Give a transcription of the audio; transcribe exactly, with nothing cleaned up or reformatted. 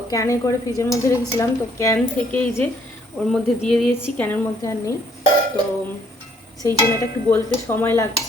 ক্যানে করে ফ্রিজের মধ্যে রেখেছিলাম, তো ক্যান থেকেই যে ওর মধ্যে দিয়ে দিয়েছি, ক্যানের মধ্যে আর নেই, তো সেই জন্য এটা একটু গলতে সময় লাগছে।